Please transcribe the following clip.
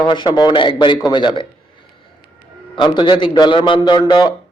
হওয়ার সম্ভাবনা একবারই কমে যাবে। আন্তর্জাতিক ডলার মানদণ্ড।